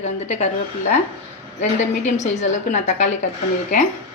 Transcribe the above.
வந்துட்டு கருவேப்பிலை 2 medium size அளவுக்கு நான் தக்காளி கட் பண்ணியிருக்கேன்.